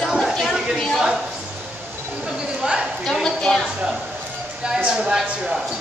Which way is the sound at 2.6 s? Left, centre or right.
Centre.